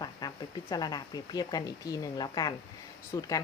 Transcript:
ฝากนำไปพิจารณาเปรียบเทียบกันอีกทีหนึ่งแล้วกัน สูตรการ